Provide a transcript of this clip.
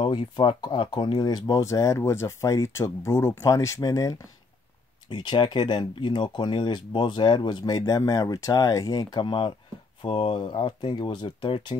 He fought Cornelius Boza Edwards, a fight he took brutal punishment in. You check it, and, you know, Cornelius Boza Edwards made that man retire. He ain't come out for, I think it was a 13